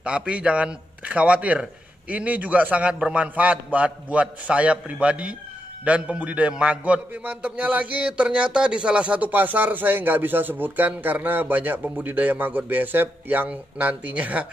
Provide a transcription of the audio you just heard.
Tapi jangan khawatir, ini juga sangat bermanfaat buat saya pribadi dan pembudidaya maggot. Lebih mantapnya lagi, ternyata di salah satu pasar, saya nggak bisa sebutkan karena banyak pembudidaya maggot BSF yang nantinya